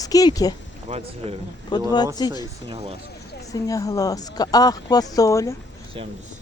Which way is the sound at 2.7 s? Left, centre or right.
Right.